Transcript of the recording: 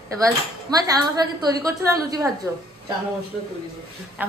এবার মা চানা মশলা কি তৈরি করছো না লুচি ভাজছো? চানা মশলা তৈরি করছি।